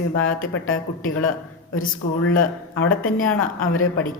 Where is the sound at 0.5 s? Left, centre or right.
Left.